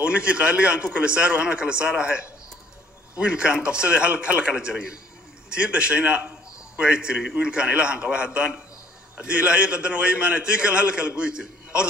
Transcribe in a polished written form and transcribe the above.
Oo ninkii qaaligaa intuu kala saaro, anaa kala saarahe, wiilkaan qabsaday hala kala jaray yiri. Tii dhashayna waxay tiri, wiilkaan ilaahan qabaa, haddii Ilaahay ii qadarna waa imaanaya, tii kalena hala kala gooy tiri. Horta.